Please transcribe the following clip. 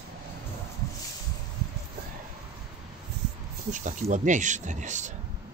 Już taki ładniejszy ten jest.